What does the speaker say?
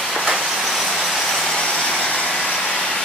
(no speech)